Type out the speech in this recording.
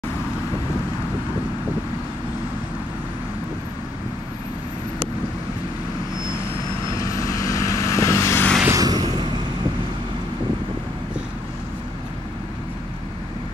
(no speech)